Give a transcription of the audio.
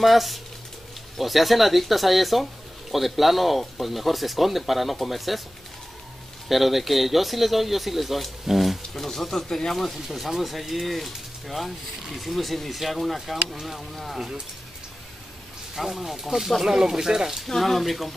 Más, o se hacen adictas a eso, o de plano, pues mejor se esconden para no comerse eso. Pero de que yo sí les doy, yo sí les doy. Pues nosotros empezamos allí, ¿verdad? Quisimos iniciar una cama o una lombricera. Una lombricompostera.